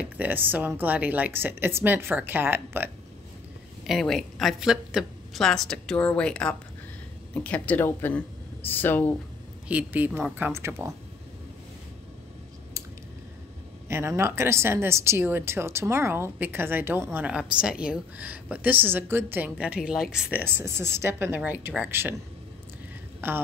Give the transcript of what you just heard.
Like this, so I'm glad he likes it. It's meant for a cat, but anyway, I flipped the plastic doorway up and kept it open so he'd be more comfortable. And I'm not going to send this to you until tomorrow because I don't want to upset you, but this is a good thing that he likes this. It's a step in the right direction.